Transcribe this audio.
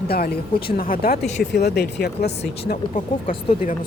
Далі хочу нагадати, що Філадельфія класична, упаковка 190.